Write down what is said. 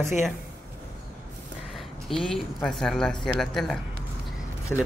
Y pasarla hacia la tela. Se le